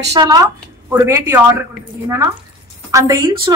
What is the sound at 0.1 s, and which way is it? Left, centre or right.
A woman's voice, centre.